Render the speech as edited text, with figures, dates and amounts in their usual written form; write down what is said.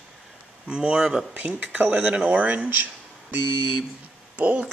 More of a pink color than an orange. The bolt